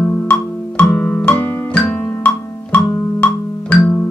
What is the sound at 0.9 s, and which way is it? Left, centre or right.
Music, left.